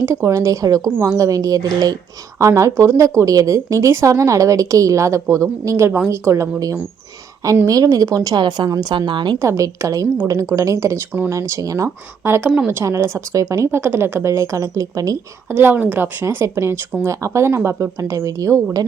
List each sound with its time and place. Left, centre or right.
0.3 s speech: right
2.4 s speech: right
8.4 s a woman's voice: right
9.0 s a woman's voice: right
9.4 s speech: right
12.2 s speech: right
13.7 s speech: right
15.4 s a woman's voice: right
16.2 s speech: right